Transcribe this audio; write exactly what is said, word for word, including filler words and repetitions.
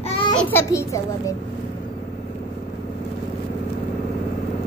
It's a pizza woman.